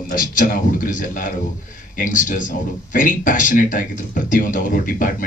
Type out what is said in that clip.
ಒಂದಷ್ಟು ಜನ ಹುಡುಗರು ಎಲ್ಲರೂ ಯಂಗ್ಸ್ಟರ್ಸ್, ಅವರು ವೆರಿ ಪ್ಯಾಷನೇಟ್ ಆಗಿದ್ರು ಪ್ರತಿಯೊಂದು ಅವರು ಡಿಪಾರ್ಟ್ಮೆಂಟ್.